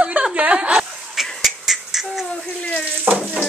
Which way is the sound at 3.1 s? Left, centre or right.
Right.